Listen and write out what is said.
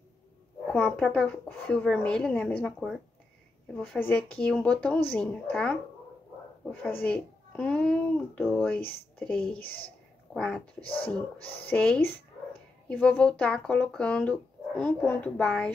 Com a própria fio vermelho, né, a mesma cor. Eu vou fazer aqui um botãozinho, tá? Vou fazer 1, 2, 3, 4, 5, 6. E vou voltar colocando um ponto baixo.